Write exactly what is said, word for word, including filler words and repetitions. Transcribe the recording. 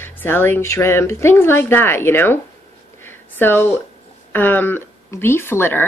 Selling shrimp, things like that, you know? So, um, leaf litter.